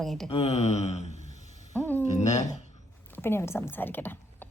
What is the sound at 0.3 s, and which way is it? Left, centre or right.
Speech, centre.